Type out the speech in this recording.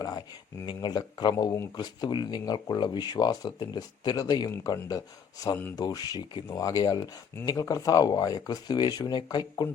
നിങ്ങളുടെ ക്രമവും ക്രിസ്തുവിൽ നിങ്ങൾക്കുള്ള വിശ്വാസത്തിന്റെ സ്ഥിരതയും കണ്ട് സന്തോഷിക്കുന്നു. ആകയാൽ നിങ്ങൾ കർത്താവായ ക്രിസ്തുയേശുവിനെ കൈക്കൊണ്ട്.